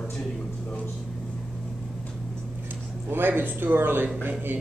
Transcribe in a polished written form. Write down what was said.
Attenuate to those. Well, maybe it's too early.